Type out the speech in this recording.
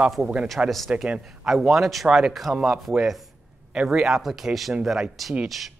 Software we're going to try to stick in. I want to try to come up with every application that I teach.